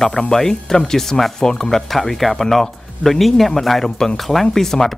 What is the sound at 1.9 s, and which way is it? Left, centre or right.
Speech, centre.